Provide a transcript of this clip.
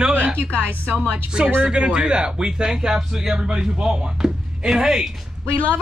Know that. Thank you guys so much for your support. So we're going to do that. We thank absolutely everybody who bought one. And hey, we love